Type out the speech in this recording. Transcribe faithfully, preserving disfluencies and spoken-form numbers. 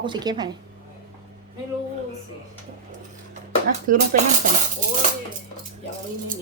กูสิเก็บให้ ไม่รู้สิ อ่ะถือลงไปนั่นใส่ โอ้ย ยังไม่มี